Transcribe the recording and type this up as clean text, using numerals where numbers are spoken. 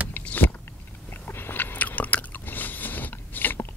(no speech)